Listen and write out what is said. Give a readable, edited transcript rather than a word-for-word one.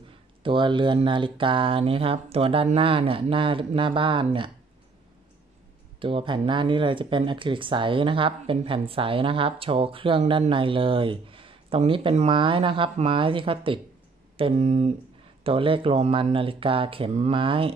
ตัวเรือนนาฬิกานี่ครับตัวด้านหน้าเนี่ยหน้าบ้านเนี่ย ตัวแผ่นหน้านี้เลยจะเป็นอะคริลิกใสนะครับเป็นแผ่นใสนะครับโชว์เครื่องด้านในเลย ตรงนี้เป็นไม้นะครับไม้ที่เขาติดเป็นตัวเลขโรมันนาฬิกาเข็มไม้